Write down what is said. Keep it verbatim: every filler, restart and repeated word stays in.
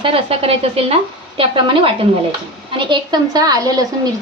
रस्सा करायचा असेल ना त्याप्रमाणे वाटण घालायचं. आणि एक चमचा आलं लसूण मिरची.